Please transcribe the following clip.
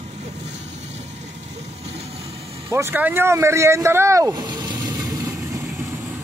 Boss Canyo, merienda raw!